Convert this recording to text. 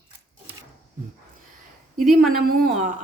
ఇది మనము.